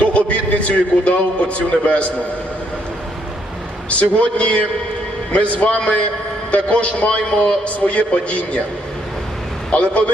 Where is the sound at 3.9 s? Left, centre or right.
Left.